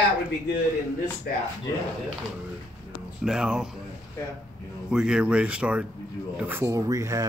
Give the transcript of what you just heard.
That would be good in this bathroom. Yeah, definitely. You know, Now Yeah. You know, we get ready to start the full rehab.